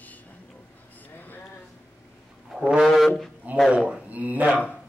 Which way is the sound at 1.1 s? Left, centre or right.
Left.